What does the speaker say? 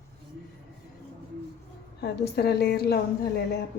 हा दुसरा लेअर लावून झालेला आहे आपला.